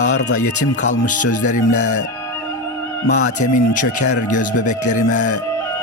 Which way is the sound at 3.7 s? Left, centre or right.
Left.